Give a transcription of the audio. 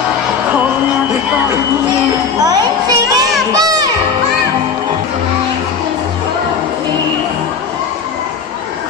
Ay, sige, ball!